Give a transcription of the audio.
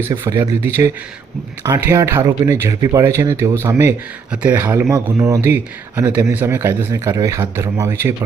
ફરિયાદ લીધી છે. આઠે આઠ આરોપીને ઝડપી પાડ્યા છે અને તેઓ સામે અત્યારે હાલમાં ગુનો નોંધી અને તેમની સામે કાયદેસરની કાર્યવાહી હાથ ધરવામાં આવી છે.